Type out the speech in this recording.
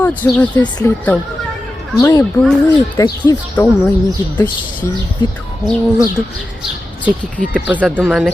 Насолоджуватись літом. Ми були такі втомлені від дощів, від холоду. Це які квіти позаду мене.